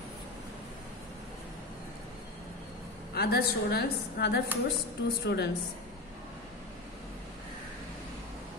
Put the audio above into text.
Other fruits 2 students.